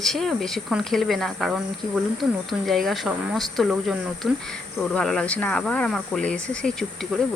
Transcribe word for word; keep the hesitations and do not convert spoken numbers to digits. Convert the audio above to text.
বেশিক্ষণ খেলবে না, কারণ কি বলুন তো, নতুন জায়গা, সমস্ত লোকজন নতুন, তো ওর ভালো লাগছে না। আবার আমার কোলে এসে সেই চুপটি করে।